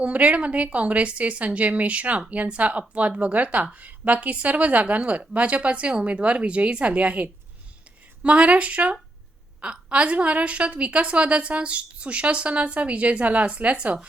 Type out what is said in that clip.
उमरेडमध्ये काँग्रेसचे संजय मेश्राम यांचा अपवाद वगळता बाकी सर्व जागांवर भाजपाचे उमेदवार विजयी झाले आहेत. आज महाराष्ट्रात विकासवादाचा, सुशासनाचा विजय झाला असल्याचं.